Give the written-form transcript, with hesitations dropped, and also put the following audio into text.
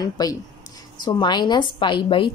Pi. So minus pi by.